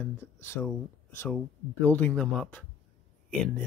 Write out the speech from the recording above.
so building them up in